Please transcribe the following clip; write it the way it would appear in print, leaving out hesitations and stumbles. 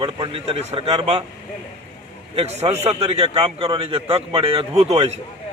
વડપણ નીચેની સરકારમાં એક સંસદ તરીકે કામ કરવાની જે તક મળે એ અદ્ભુત હોય છે.